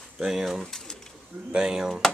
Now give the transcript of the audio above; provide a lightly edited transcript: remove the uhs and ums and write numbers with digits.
Bam. Bam.